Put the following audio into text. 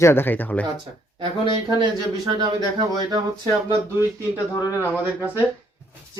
Chair দেখাই তাহলে। আচ্ছা, এখন এইখানে যে বিষয়টা আমি দেখাবো এটা হচ্ছে আপনার দুই তিনটা ধরনের আমাদের কাছে।